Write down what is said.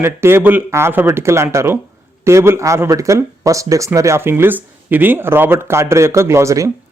Table alphabetical అంటారు. Table alphabetical first dictionary of English, ఇది Robert కాడ్రే యొక్క గ్లోసరీ.